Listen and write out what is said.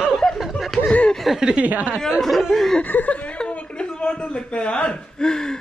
अरे यार। मकड़ियों से बहुत डर लगता है यार।